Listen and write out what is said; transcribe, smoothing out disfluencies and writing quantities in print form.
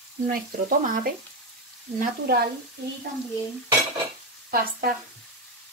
Nuestro tomate natural y también pasta.